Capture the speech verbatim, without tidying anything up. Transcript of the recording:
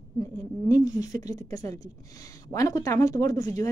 ننهي فكرة الكسل دي. وأنا كنت عملت برضو فيديوهات.